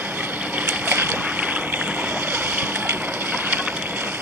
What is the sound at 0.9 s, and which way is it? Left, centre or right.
Boat, right.